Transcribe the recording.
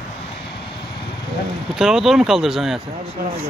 Bu tarafa doğru mu kaldıracaksın Hayatı? Bu tarafa.